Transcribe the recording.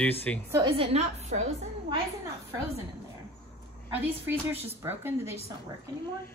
Juicy. So is it not frozen? Why is it not frozen in there? Are these freezers just broken? Do they just don't work anymore?